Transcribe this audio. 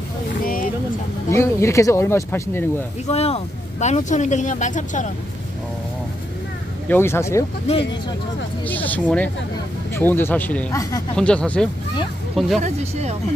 네, 감사합니다. 이거 이렇게 해서 얼마씩 파신다는 거야? 이거요. 15,000원인데 그냥 13,000원. 여기 사세요? 네, 저. 승원에? 좋은 데 사시네. 혼자 사세요? 예? 혼자? 팔아주세요.